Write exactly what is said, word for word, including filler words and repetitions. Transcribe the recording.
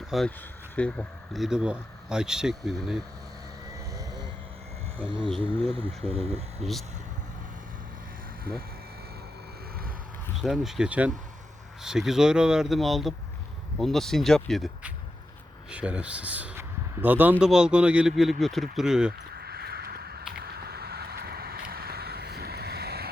Ay şey var. Neydi bu? Ayçiçek miydi neydi? Hemen zoomlayalım şöyle bir. Zıt. Bak. Güzelmiş. Geçen sekiz euro verdim aldım. Onu da sincap yedi. Şerefsiz. Dadandı balkona gelip gelip götürüp duruyor ya.